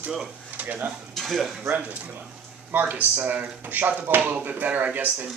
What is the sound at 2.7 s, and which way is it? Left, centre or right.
Speech, right.